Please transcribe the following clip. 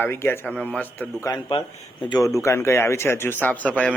આવી ગયા છે અમે મસ્ત દુકાન પર. જો દુકાન કઈ આવી છે, હજુ સાફ સફાઈ અમે.